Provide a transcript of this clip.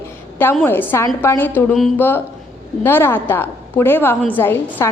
त्यामुळे सांडपाणी तुडुंब न राहता पुढे वाहून जाईल.